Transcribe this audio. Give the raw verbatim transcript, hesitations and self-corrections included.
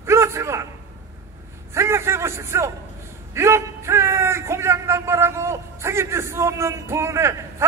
그렇지만 생각해 보십시오. 이렇게 공약 남발하고 책임질 수 없는 분의.